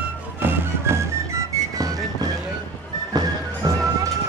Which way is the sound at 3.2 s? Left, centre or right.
Right.